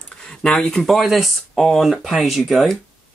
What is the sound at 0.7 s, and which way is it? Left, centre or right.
Speech, centre.